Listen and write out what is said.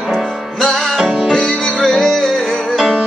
My baby bread.